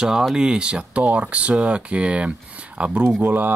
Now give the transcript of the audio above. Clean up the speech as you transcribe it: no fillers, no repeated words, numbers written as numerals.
Sia Torx che a brugola.